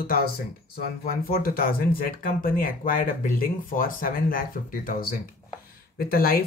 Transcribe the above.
2000. So on 1/4/2000, Z company acquired a building for 7,50,000 with a life